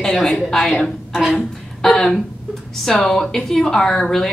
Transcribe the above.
Anyway, I am. So if you are really